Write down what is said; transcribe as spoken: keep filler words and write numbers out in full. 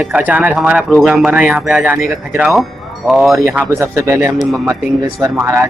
अचानक हमारा प्रोग्राम बना यहाँ पे आज आने का खजुराहो, और यहाँ पे सबसे पहले हमने मतंगेश्वर महाराज।